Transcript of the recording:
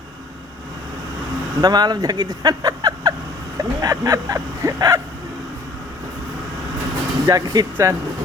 Entar malam Jackie Chan. Jackie Chan.